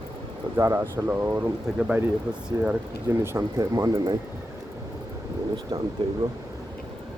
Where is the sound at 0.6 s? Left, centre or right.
Right.